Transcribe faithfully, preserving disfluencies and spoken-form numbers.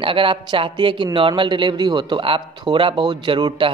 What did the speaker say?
अगर आप चाहती है कि नॉर्मल डिलीवरी हो तो आप थोड़ा बहुत ज़रूर टहलें।